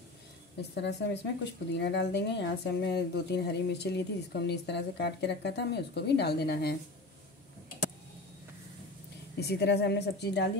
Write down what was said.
इस तरह से हम इसमें कुछ पुदीना डाल देंगे। यहाँ से हमने 2-3 हरी मिर्ची ली थी जिसको हमने इस तरह से काट के रखा था, हमें उसको भी डाल देना है। इसी तरह से हमने सब चीज़ डाल दी।